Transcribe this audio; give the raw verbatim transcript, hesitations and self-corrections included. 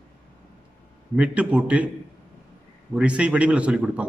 மெட்டு போட்டு ஒரு இசை வடிவில் சொல்லிக் கொடுப்பாங்க.